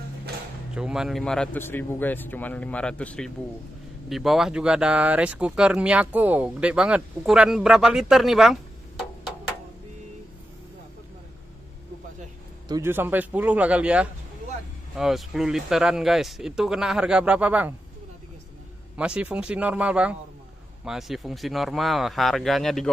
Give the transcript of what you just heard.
Cuman 500.000 guys, cuman 500.000. Di bawah juga ada rice cooker Miyako, gede banget. Ukuran berapa liter nih, Bang? 7 sampai 10 lah kali ya. Oh, 10 literan guys. Itu kena harga berapa, Bang? Masih fungsi normal, Bang? Masih fungsi normal. Harganya di